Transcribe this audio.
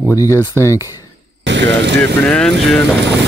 What do you guys think? Got a different engine.